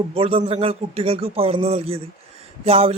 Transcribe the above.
Football തന്ത്രങ്ങൾ കുട്ടികൾക്ക് പകർന്നു നൽകിയത്. രാവിലെ.